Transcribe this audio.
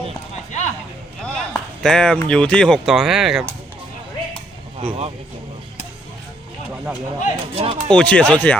แต้มอยู่ที่6-5ครับ โอเชียสวนสยาม